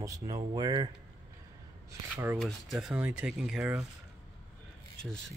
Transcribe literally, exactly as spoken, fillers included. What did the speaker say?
Almost nowhere. This car was definitely taken care of, which is